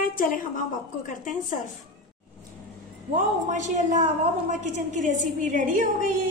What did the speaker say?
चले हम अब आपको करते हैं सर्व। वाह माशाअल्लाह, वाह मम्मा किचन की रेसिपी रेडी हो गई है।